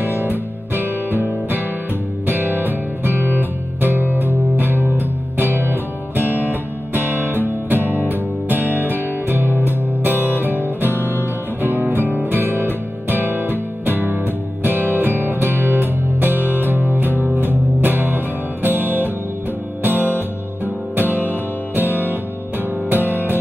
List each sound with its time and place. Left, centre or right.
0.0 s music: right
16.3 s music: left
16.6 s music: right